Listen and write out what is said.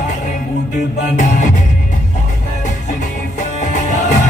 Mood बना।